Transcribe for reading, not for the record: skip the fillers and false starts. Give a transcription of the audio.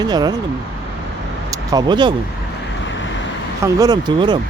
되냐라는 겁니다. 가보자고요. 한 걸음 두 걸음.